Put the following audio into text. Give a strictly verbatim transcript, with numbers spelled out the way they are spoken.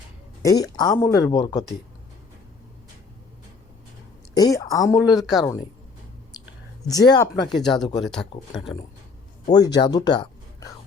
এই আমলের বরকতে, এই আমলের কারণে যে আপনাকে জাদু করে থাকুক না কেন, ওই জাদুটা।